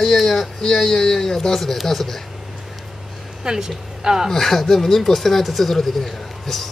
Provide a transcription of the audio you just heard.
いやいやいやいやいやいや、出すべ出すべ。なんでしょう。あ。まあでも忍法捨てないと2ドローできないから。よし。